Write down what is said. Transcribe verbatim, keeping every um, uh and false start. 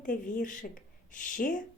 Віршик ще.